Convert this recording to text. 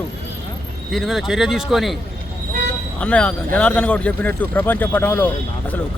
దీని మీద చర్య తీసుకొని అన్న జనార్దన్ గౌడ్ చెప్పినట్టు ప్రపంచ పటంలో అసలు.